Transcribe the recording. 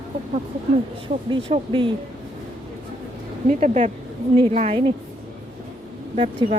Guck mal, guck mal โชคดีโชคดี มีแต่แบบนี่หลายนี่ แบบที่ว่า